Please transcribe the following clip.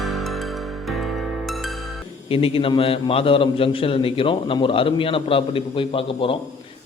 இன்றைக்கி நம்ம மாதவரம் ஜங்ஷனில் நிற்கிறோம். நம்ம ஒரு அருமையான ப்ராப்பர்ட்டி இப்போ போய் பார்க்க போகிறோம்.